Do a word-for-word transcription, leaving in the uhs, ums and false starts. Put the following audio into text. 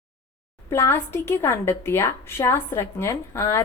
Plastic കണ്ടെത്തിയ ശാസ്ത്രജ്ഞൻ.